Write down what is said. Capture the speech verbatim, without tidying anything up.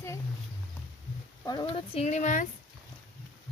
বড় বড় চিংড়ি মাছ।